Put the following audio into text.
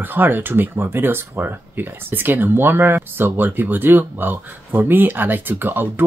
Harder to make more videos for you guys. It's getting warmer, so what do people do? Well, for me, I like to go outdoors.